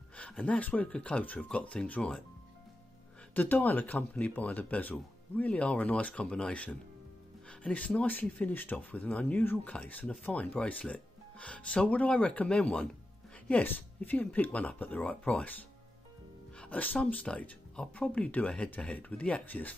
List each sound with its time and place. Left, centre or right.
0.1 s speech: centre
3.3 s speech: centre
16.5 s speech: centre